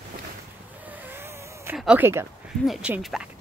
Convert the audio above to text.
Okay, go. Change back.